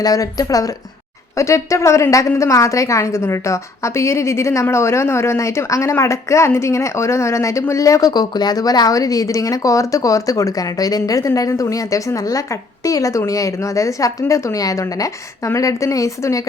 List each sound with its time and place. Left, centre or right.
0.0 s speech: left
1.4 s a woman's voice: left
8.1 s a woman's voice: left